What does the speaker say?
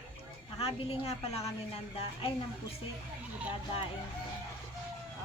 Nakabili nga pala kami ng pusit. Idadaing ko.